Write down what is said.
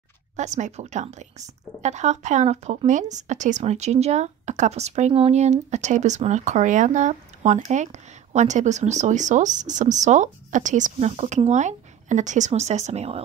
Let's make pork dumplings. Add half pound of pork mince, a teaspoon of ginger, a cup of spring onion, a tablespoon of coriander, 1 egg, 1 tablespoon of soy sauce, some salt, a teaspoon of cooking wine, and a teaspoon of sesame oil.